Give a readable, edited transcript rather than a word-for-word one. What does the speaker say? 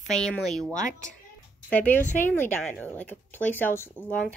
Family what? Fredbear's Family Diner, like a place I was a long